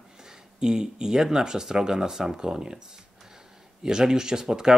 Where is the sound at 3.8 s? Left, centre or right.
Centre.